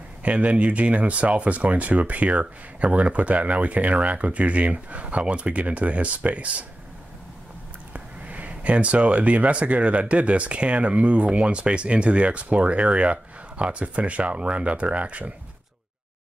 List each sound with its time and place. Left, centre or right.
0.2 s speech: right
7.9 s speech: right